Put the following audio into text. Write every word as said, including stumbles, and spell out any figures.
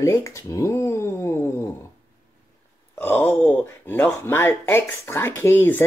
Mmh. Oh, nochmal extra Käse.